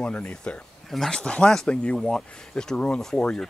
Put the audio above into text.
Underneath there. And that's the last thing you want, is to ruin the floor of your